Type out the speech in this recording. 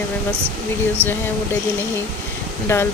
मैं बस वीडियोस जो हैं वो डेली नहीं डाल।